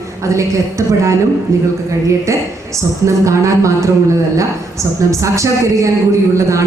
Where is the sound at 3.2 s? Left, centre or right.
Right.